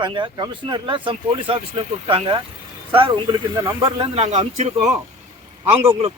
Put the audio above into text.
கமிஷனரில் some police ஆஃபீஸில் கூப்பிட்டாங்க. Sir, உங்களுக்கு இந்த நம்பர்லேருந்து நாங்கள் அனுப்பிச்சிருக்கோம், அவங்க உங்களை.